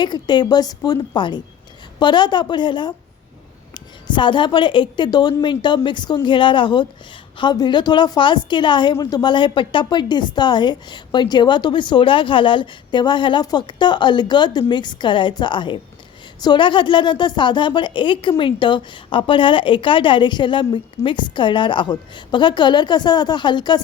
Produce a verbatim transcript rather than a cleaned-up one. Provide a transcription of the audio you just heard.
एक टेबलस्पून पाणी. परत आपण ह्याला साधारणपणे एक ते दोन मिनटं मिक्स करून घेणार आहोत. हा व्हिडिओ थोडा फास्ट केला आहे म्हणून तुम्हाला हे पट्टापट दिसतं आहे, पण जेव्हा तुम्ही सोडा घालाल तेव्हा ह्याला फक्त अलगद मिक्स करायचं आहे. सोडा घातल्यानंतर साधारणपणे एक मिनटं आपण ह्याला एका डायरेक्शनला मिक मिक्स करणार आहोत. बघा कलर कसा आता हलकासा.